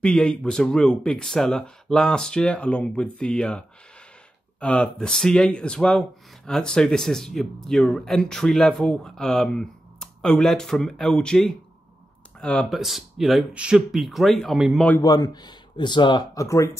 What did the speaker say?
B8 was a real big seller last year, along with the C8 as well. So this is your entry level OLED from LG, but you know, should be great. I mean, my one is a great